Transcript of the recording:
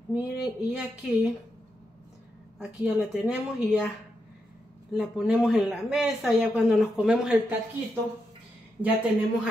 Miren, y aquí ya la tenemos y ya la ponemos en la mesa. Ya cuando nos comemos el taquito, ya tenemos.